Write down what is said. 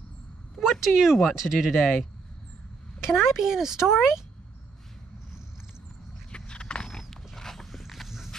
What do you want to do today? Can I be in a story?